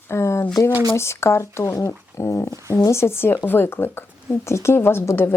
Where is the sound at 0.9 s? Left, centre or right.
Left.